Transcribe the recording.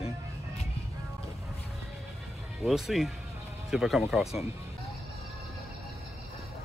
We'll see. See if I come across something.